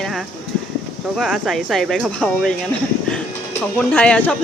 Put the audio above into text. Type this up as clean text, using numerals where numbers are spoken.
นะคะ เขาก็อาศัยใส่ใบกะเพราไปอย่างนั้น ของคนไทยอะชอบ